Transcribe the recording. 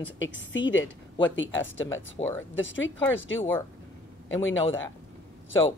Exceeded what the estimates were. The streetcars do work, and we know that. So.